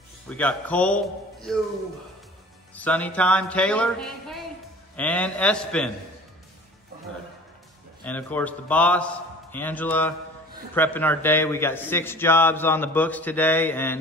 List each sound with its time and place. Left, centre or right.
0.3 s speech: centre
2.7 s speech: centre
8.0 s a man's voice: centre